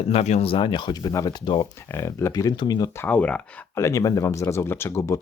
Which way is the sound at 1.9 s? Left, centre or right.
Left.